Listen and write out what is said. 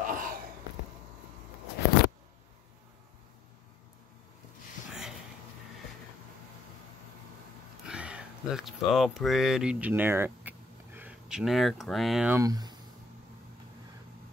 Looks all pretty generic. Generic Ram.